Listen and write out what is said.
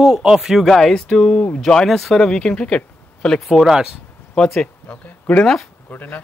Of you guys to join us for a weekend cricket for like 4 hours. What's it? Okay. Good enough? Good enough.